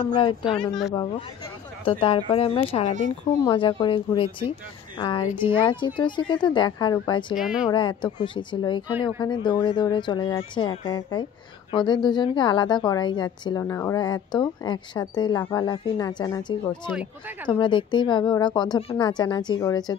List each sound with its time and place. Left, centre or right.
0.0 s a woman's voice: centre
7.3 s speech: centre
7.7 s a woman's voice: centre
16.9 s speech: centre
17.5 s a woman's voice: centre